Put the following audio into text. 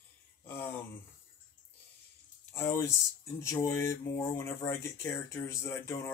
I always enjoy it more whenever I get characters that I don't